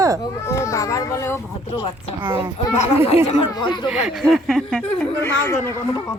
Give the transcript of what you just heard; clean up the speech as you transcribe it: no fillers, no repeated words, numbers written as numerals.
ও বাবার বলে ও ভদ্র বাচ্চা, ওর বাবা বলে আমার ভদ্র বাচ্চা। ওর মা জানে কতটা।